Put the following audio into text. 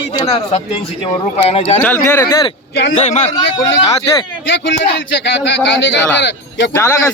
87च्या वर रुपया नाही. चल, दे रे, दे रे, दे मार, हा दे. ते खुले दिलचे. चला. झाला का?